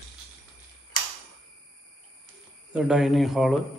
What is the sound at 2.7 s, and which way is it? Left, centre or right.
Speech, centre.